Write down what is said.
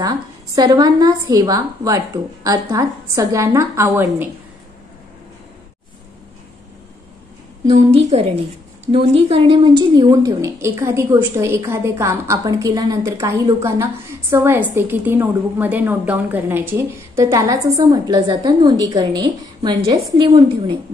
सर्वांनाच हेवा वाटतो, अर्थात सगळ्यांना आवडणे. नोंदी करणे. नोंदी करणे म्हणजे लिहून ठेवणे. एखादी गोष्ट, एखादे काम आपण केल्यानंतर काही लोकांना सवय असते की ती नोटबुकमध्ये नोट डाऊन करण्याची, तर त्यालाच असं म्हटलं जातं नोंदी करणे, म्हणजेच लिहून ठेवणे.